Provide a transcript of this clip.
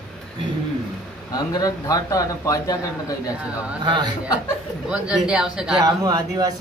अंगरख धाडता आणि पायजा करणं काही द्यायचं. बहुत जल्दी आवसे. की आमु आदिवासी.